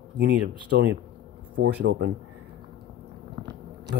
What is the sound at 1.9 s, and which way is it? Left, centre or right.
Speech, right.